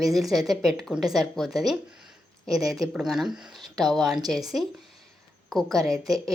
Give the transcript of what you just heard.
Whistles అయితే పెట్టుకుంటే సరిపోతుంది. ఇదైతే ఇప్పుడు మనం స్టవ్ ఆన్ చేసి కుక్కర్ అయితే.